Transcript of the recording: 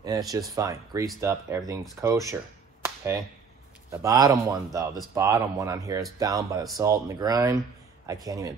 And it's just fine. Greased up, everything's kosher, okay? The bottom one though, this bottom one on here is bound by the salt and the grime. I can't even